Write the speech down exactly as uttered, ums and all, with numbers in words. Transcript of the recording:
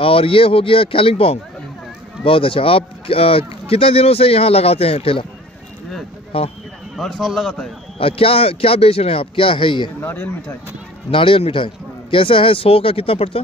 और ये हो गया कालिम्पोंग। बहुत अच्छा। आप आ, कितने दिनों से यहाँ लगाते हैं ठेला? हाँ, हर साल लगाता है। आ, क्या क्या बेच रहे हैं आप, क्या है ये? नारियल मिठाई। नारियल मिठाई कैसा है? सौ का कितना पड़ता है?